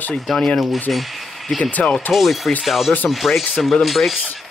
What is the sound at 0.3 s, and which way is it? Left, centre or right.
Speech, centre.